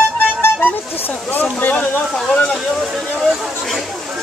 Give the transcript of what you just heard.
Dame tu sombrero.